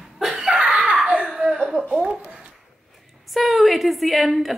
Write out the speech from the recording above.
So it is the end of